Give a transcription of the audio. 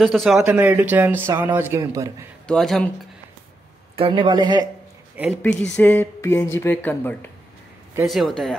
दोस्तों, स्वागत है मेरे YouTube channel Shahnawaz gaming पर। तो आज हम करने वाले हैं एलपीजी से पीएनजी पे कन्वर्ट कैसे होता है।